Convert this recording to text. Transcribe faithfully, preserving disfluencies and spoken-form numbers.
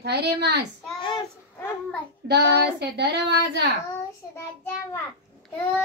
थ रे मास. द से दरवाजा.